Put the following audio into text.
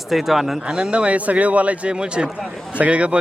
येतो आनंद. आनंद म्हणजे सगळे बोलायचे मुळशीत सगळे.